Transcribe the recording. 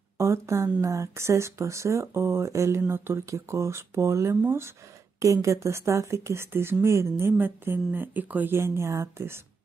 όταν ξέσπασε ο ελληνοτουρκικός πόλεμος και εγκαταστάθηκε στη Σμύρνη με την οικογένειά της.